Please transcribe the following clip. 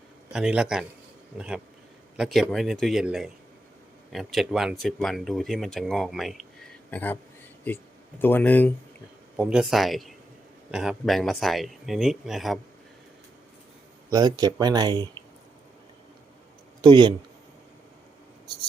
อันนี้ละกันนะครับ แล้วเก็บไว้ในตู้เย็นเลย นะครับ7 วัน 10 วันดูที่มันจะงอกไหม นะครับ อีกตัวหนึ่ง ผมจะใส่ นะครับ แบ่งมาใส่ในนี้นะครับ แล้วเก็บไว้ใน ตู้เย็น